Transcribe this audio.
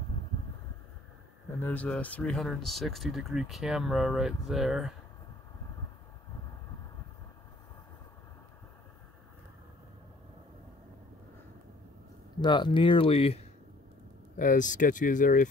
And there's a 360-degree camera right there. Not nearly as sketchy as Area